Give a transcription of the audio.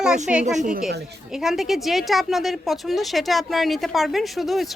লাগবে এখান থেকে যেটা আপনাদের পছন্দ সেটা আপনারা নিতে পারবেন, শুধু।